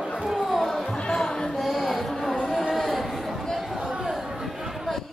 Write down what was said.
갔다 왔는데 정말 오늘은.